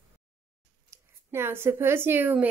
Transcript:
Now, suppose you